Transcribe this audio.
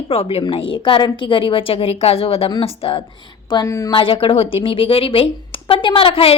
Problem नाही आहे, कारण की गरिबाच्या घरी काजू बदाम नसतात. पण माझ्याकडे होते, मी बी गरीब आहे, पण ते मला.